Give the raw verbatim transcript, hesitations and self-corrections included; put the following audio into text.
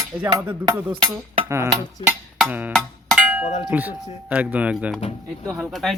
এই যে আমাদের দুটো দোস্ত হ্যাঁ। কাজ করছে, হ্যাঁ কোদাল ঠিক করছে। একদম একদম একদম। এই তো হালকা টাইট।